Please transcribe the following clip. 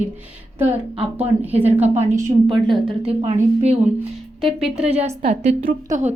तर आपण हे जर का पाणी शिंपडलं तर ते पाणी पिऊन ते पित्र जे असतात ते तृप्त होतात.